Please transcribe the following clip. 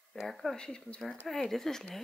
Werken als je iets moet werken. Hey, dit is leuk.